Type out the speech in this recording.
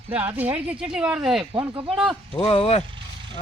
એટલે આથી હેડ કે કેટલી વાર છે? ફોન કપાડો. હોવે હોવે.